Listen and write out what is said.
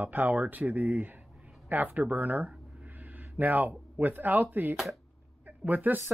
Power to the afterburner. Now, with this